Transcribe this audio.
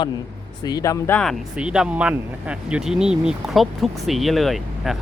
สีดำด้าน สีดำมันนะฮะอยู่ที่นี่มีครบทุกสีเลยนะ